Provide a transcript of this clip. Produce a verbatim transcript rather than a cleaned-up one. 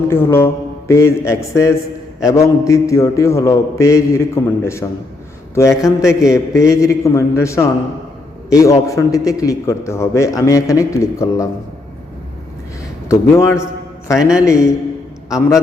হলো page access এবং দ্বিতীয়টি হলো পেজ রিকমেন্ডেশন। তো এখান থেকে পেজ রিকমেন্ডেশন এই অপশনটিতে ক্লিক করতে হবে। আমি এখানে ক্লিক করলাম। তো ভিউয়ার্স, ফাইনালি আমরা।